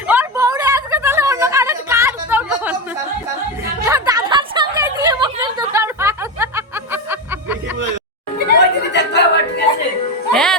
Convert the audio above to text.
ওর বউরে আজকে তাহলে অন্য কারো কার তোর তোর দাদার সঙ্গে দিয়ে কিন্তু তোর। হ্যাঁ।